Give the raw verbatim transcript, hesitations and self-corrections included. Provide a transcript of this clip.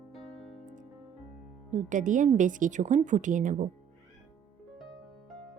দুধটা দিয়ে আমি বেশ কিছুক্ষণ ফুটিয়ে নেব।